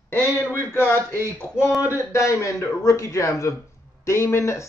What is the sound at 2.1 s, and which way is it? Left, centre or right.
Speech, left.